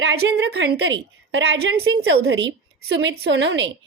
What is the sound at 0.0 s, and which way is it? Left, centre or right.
A woman's voice, right.